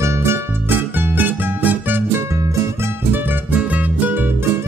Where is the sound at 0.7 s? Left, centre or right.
Right.